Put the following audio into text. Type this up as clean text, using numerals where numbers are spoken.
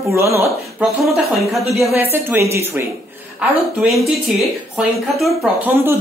পূৰণত প্ৰথমতে সংখ্যাটো দিয়া হৈ আছে 23 আৰু 23 সংখ্যাটোৰ প্ৰথমটো।